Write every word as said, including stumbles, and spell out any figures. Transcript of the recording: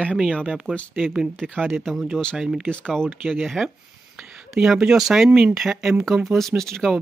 है। मैं यहाँ पे आपको एक मिनट दिखा देता हूँ जो असाइनमेंट किसका आउट किया गया है। तो यहाँ पे जो असाइनमेंट है M com first semester का, वो।